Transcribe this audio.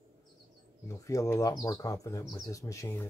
You'll feel a lot more confident with this machine.